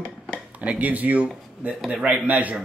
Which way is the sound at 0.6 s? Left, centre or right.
Right.